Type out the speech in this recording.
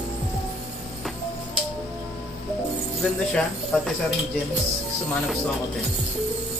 Maganda siya, pati sa Regens. Sa mga nagustuhan ko ito.